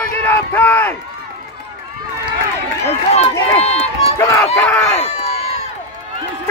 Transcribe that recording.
Get up, Kai! Come on, Kai!